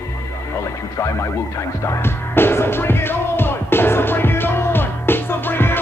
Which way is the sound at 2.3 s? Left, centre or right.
Left.